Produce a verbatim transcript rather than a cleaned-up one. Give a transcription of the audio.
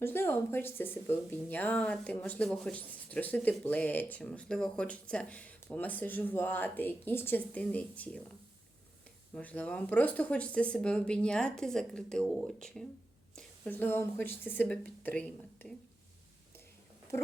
Можливо, вам хочеться себе обійняти, можливо, хочеться струсити плечі, можливо, хочеться помасажувати якісь частини тіла. Можливо, вам просто хочеться себе обійняти, закрити очі. Можливо, вам хочеться себе підтримати.